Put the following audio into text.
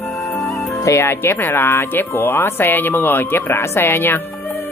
Thì chép này là chép của xe nha mọi người, chép rã xe nha.